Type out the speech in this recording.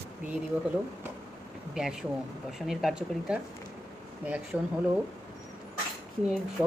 দিয়ে দিব হলো বেসন। বেসনের কার্যকারিতা, বেসন হলো স্কিনের।